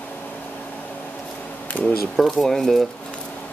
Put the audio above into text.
So there's the purple and the